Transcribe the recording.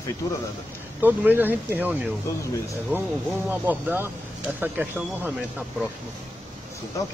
Prefeitura, nada? Todo mês a gente tem reunião. Todos os meses. Vamos abordar essa questão novamente na próxima. Sim, tá.